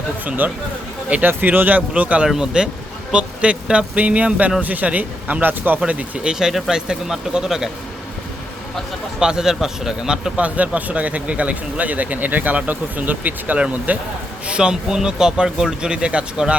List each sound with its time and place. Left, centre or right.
0.3 s speech: right
2.2 s speech: centre; by 5.8 s right
5.9 s speech: right
6.5 s speech: centre
9.2 s speech: centre
10.3 s speech: right
14.4 s speech: centre